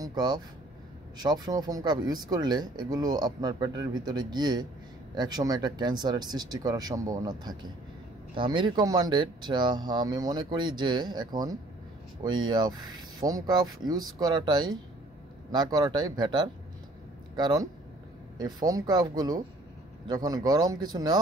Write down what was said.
Cup সবসময় foam cup use করলে এগুলো আপনার পেটের ভিতরে গিয়ে একসময় একটা ক্যান্সারের সৃষ্টি করার সম্ভাবনা থাকে। তা আমি রিকমেন্ডেড, আমি মনে করি যে এখন ওই foam cup use করাটাই না করাটাই বেটার। কারণ এই ফোম কাপগুলো যখন গরম কিছু নেওয়া